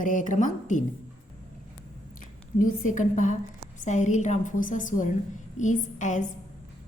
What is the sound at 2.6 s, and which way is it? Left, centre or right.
A woman's voice, left.